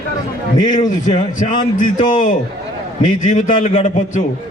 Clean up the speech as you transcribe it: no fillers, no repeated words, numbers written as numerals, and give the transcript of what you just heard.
మీరు శాంతితో మీ జీవితాలు గడపచ్చు.